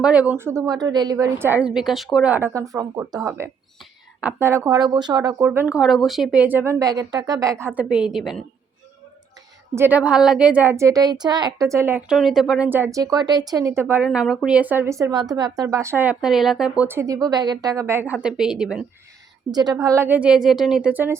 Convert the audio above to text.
এবং শুধুমাত্র delivery charge বিকাশ করে অর্ডার কনফার্ম করতে হবে। আপনারা ঘরে বসে অর্ডার করবেন, ঘরে বসেই পেয়ে যাবেন, ব্যাগের টাকা ব্যাগ হাতে পেয়ে দিবেন। যেটা ভাল লাগে, যার যেটা ইচ্ছা, একটা চাইলে একটাও নিতে পারেন, যার যে কয়টা ইচ্ছা নিতে পারেন। আমরা কুরিয়ার সার্ভিসের মাধ্যমে আপনার বাসায়, আপনার এলাকায় পৌঁছে দিব, ব্যাগের টাকা ব্যাগ হাতে পেয়ে দিবেন। যেটা ভাল লাগে, যে যেটা নিতে চান।